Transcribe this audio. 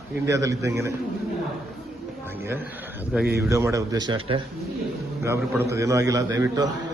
ಇಂಡಿಯಾದಲ್ಲಿ ಇದ್ದಂಗೆ ಹಂಗೆ. ಅದಕ್ಕಾಗಿ ಈ ವಿಡಿಯೋ ಮಾಡೋ ಉದ್ದೇಶ ಅಷ್ಟೇ. ಗಾಬರಿ ಪಡೋಂಥದ್ದು ಏನೂ ಆಗಿಲ್ಲ. ದಯವಿಟ್ಟು.